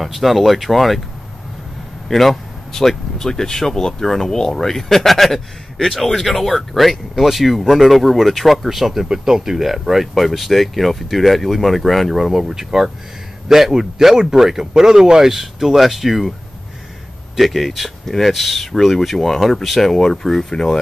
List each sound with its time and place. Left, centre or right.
0.0 s speech: centre
2.0 s speech: centre
17.4 s speech: centre